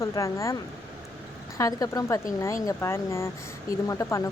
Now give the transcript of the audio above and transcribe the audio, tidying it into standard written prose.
சொல்கிறாங்க. அதுக்கப்புறம் பார்த்தீங்கன்னா இங்கே பாருங்கள், இது மட்டும் பண்ண.